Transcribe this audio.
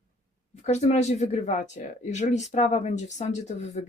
W każdym razie wygrywacie. Jeżeli sprawa będzie w sądzie, to wy